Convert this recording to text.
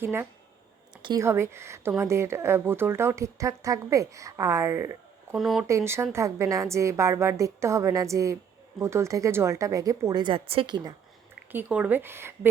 কি না, কী হবে, তোমাদের বোতলটাও ঠিকঠাক থাকবে আর কোনো টেনশান থাকবে না যে বারবার দেখতে হবে না যে বোতল থেকে জলটা ব্যাগে পড়ে যাচ্ছে কি না। কী করবে?